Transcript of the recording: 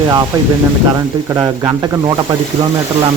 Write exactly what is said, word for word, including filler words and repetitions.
Of అయిపోయిందండి current. ఇక్కడ గంటకు నూట పది కిలోమీటర్లు.